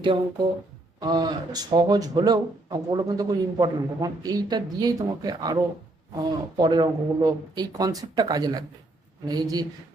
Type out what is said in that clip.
অঙ্ক সহজ হলেও অঙ্কগুলো কিন্তু খুব ইম্পর্টেন্ট অঙ্ক, কারণ এইটা দিয়েই তোমাকে আরও পরের অঙ্কগুলো এই কনসেপ্টটা কাজে লাগবে। মানে এই যে